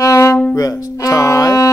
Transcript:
Rest. Tie.